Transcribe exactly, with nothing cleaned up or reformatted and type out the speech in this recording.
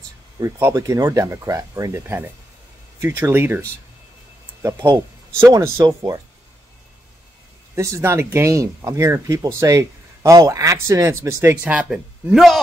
Republican or Democrat or independent, future leaders, the Pope, so on and so forth. This is not a game. I'm hearing people say, oh, accidents, mistakes happen. No!